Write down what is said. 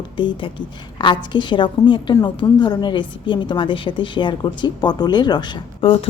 করতেই থাকি। আজকে সেরকমই একটা নতুন ধরনের রেসিপি আমি তোমাদের সাথে শেয়ার করছি, পটলের রসা। প্রথম।